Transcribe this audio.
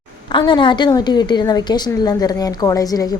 അങ്ങനെ ആറ്റ് നോറ്റ് കിട്ടിയിരുന്ന വെക്കേഷനെല്ലാം തീർന്ന് ഞാൻ കോളേജിലേക്ക്.